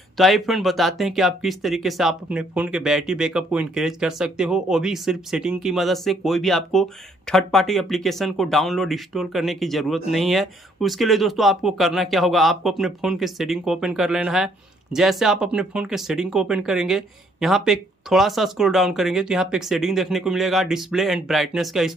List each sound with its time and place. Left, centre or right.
0.2 s speech: centre